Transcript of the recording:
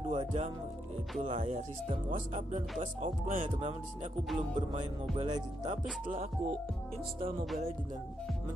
2 jam, yaitu layar sistem WhatsApp dan Clash of Clans ya teman-teman. Di sini aku belum bermain Mobile Legends, tapi setelah aku install Mobile Legends dan